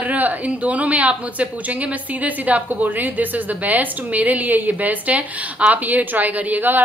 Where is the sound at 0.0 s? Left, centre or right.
Right.